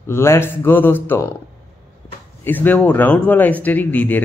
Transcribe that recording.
Let's go दोस्तों। इसमें वो राउंड वाला स्टीयरिंग नहीं दे।